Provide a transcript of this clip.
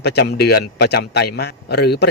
ประจำเดือนประจำไตรมาสหรือประ